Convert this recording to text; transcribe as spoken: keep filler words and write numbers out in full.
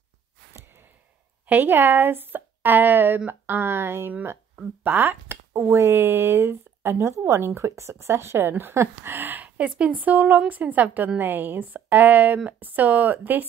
Hey guys, um, I'm back with another one in quick succession. It's been so long since I've done these. Um, so this